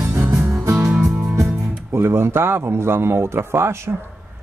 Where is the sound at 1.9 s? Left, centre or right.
Right.